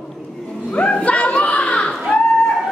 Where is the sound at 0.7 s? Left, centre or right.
Left.